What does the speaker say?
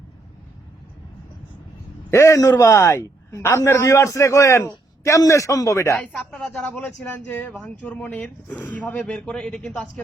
এ নূর ভাই, আপনার ভিউয়ার্স রে কোয়েন কেমনে সম্ভব এটা? Guys, আপনারা যারা বলেছিলেন যে ভাঙচুর মনির কিভাবে বের করে, এটা কিন্তু আজকে।